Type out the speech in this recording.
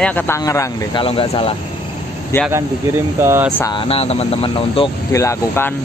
Ke Tangerang deh kalau nggak salah. Dia akan dikirim ke sana teman-teman untuk dilakukan.